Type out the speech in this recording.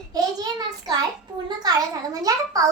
हे जे ना स्काय पूर्ण काळं झालं, म्हणजे आता पाऊस.